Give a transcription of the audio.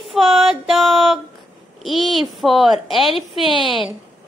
For dog. E for elephant.